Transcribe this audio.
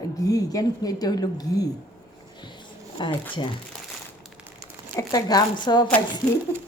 ঘি কেন, এটা হইলো ঘি। আচ্ছা, একটা গামছাও পাইছি।